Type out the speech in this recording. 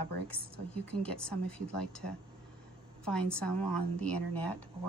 Fabrics, so you can get some if you'd like to find some on the internet.